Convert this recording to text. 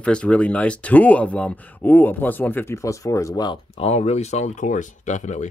Fist, really nice. Two of them. Ooh, a plus 150 plus 4 as well. All really solid cores, definitely.